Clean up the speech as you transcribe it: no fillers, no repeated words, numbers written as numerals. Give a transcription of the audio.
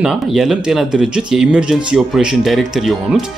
እና የዓለም ጤና ድርጅት የ emergency operation ዳይሬክተር የሆኑት።